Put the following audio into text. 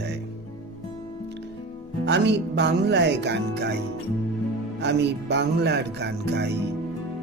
আমি বাংলায় গান গাই, আমি বাংলার গান গাই।